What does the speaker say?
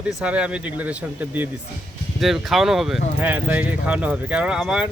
স্যারে আমি ডিক্লারেশনটা দিয়ে দিচ্ছি যে খাওয়ানো হবে। হ্যাঁ, তাই খাওয়ানো হবে, কারণ আমার।